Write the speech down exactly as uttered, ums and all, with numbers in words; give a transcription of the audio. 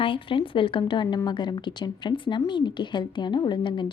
Hi friends, welcome to Annam Agaram kitchen. Friends, நம்ம இன்றைக்கி ஹெல்த்தியான உளுந்தங்கஞ்சி.